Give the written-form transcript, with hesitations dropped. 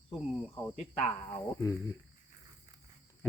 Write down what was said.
ซุ่มเขาติดตาเอา อืม